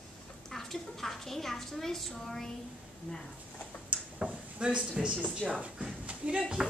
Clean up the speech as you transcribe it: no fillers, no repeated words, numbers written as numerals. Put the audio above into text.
After the packing, after my story. Now, most of it is junk. You don't keep